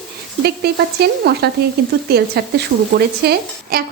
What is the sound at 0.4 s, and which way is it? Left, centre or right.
Speech, right.